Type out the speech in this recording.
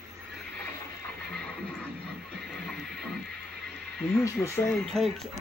We're using the same tanks.